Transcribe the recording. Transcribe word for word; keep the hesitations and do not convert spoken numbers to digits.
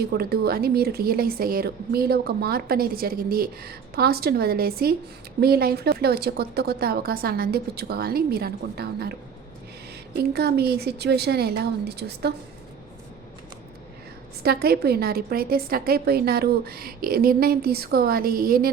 చేయకూడదు అని మీరు రియలైజ్ అయ్యారు. మీలో ఒక మార్పు అనేది జరిగింది. పాస్ట్ని వదిలేసి మీ లైఫ్లో వచ్చే కొత్త కొత్త అవకాశాలను అందిపుచ్చుకోవాలని మీరు అనుకుంటా ఉన్నారు. ఇంకా మీ సిచ్యువేషన్ ఎలా ఉంది చూస్తాం. స్టక్ అయిపోయినారు. ఇప్పుడైతే స్టక్ అయిపోయినారు. నిర్ణయం తీసుకోవాలి. ఏ.